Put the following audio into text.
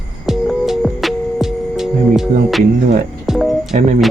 ไม่มีเครื่องปริ้นด้วย ไม่มี